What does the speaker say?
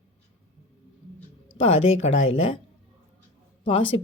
இப்போ அதே கடாயில் பாசி.